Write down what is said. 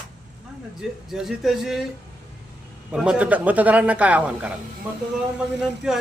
नाही ना, ज्याची त्याची पण मतदारांना काय आवाहन कराल? मतदारांना विनंती आहे.